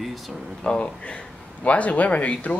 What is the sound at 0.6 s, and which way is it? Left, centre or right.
Speech, left.